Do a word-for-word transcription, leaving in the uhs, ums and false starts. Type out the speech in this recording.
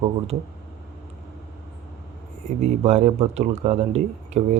పోకూడదు. ఇది భార్యాభర్తలు కాదండి, ఇంకా వేరే.